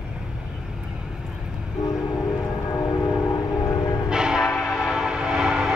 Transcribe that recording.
(no speech)